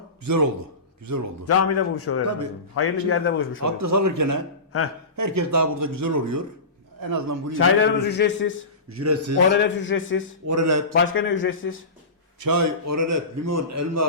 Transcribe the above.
Güzel oldu. Güzel oldu. Camide buluşuyorlar en Tabii. azından. Hayırlı bir yerde buluşmuş oluyor. Abdest alırken Heh. herkes daha burada güzel oluyor. En azından burayı... Çaylarımız ücretsiz. Ücretsiz. Oralet ücretsiz. Oralet, Başka ne ücretsiz? çay, oralet, limon, elma.